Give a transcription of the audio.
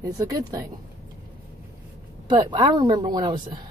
It's a good thing. But I remember when I was